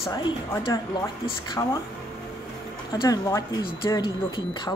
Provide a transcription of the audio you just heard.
Say, I don't like this colour. I don't like these dirty looking colours.